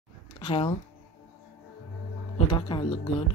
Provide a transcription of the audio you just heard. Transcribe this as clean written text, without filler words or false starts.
Hell. But that kind of look good.